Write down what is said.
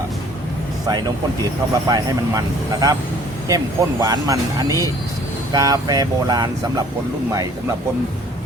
ใส่นมข้นจืดเข้าไปให้มันมันนะครับ เข้มข้นหวานมัน อันนี้ กาแฟโบราณสำหรับคนรุ่นใหม่สำหรับคน